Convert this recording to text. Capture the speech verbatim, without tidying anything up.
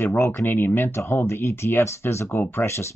The Royal Canadian Mint to hold the E T F's physical precious